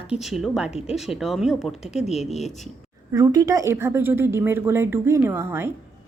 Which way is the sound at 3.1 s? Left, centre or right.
Centre.